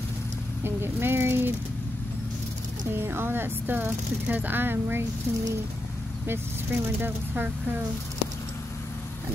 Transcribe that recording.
And get married and all that stuff, because I am ready to be Mrs. Freeman Douglas Harcrow.